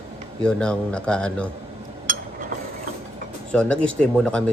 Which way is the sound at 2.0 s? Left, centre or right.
Right.